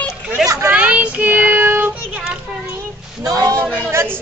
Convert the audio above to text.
Thank you. Take it out for me. No, that's